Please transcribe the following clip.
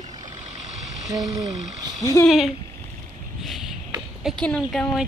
Rey León. Es que nunca hemos